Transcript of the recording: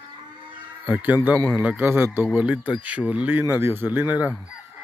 Aquí andamos en la casa de tu abuelita Cholina, Dioselina era.